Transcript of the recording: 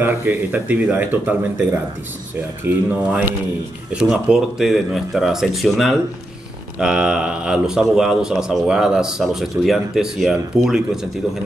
Que esta actividad es totalmente gratis. O sea, aquí no hay, es un aporte de nuestra seccional a los abogados, a las abogadas, a los estudiantes y al público en sentido general.